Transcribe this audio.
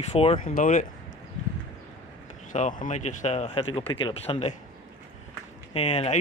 Before and load it. So I might just have to go pick it up Sunday. And I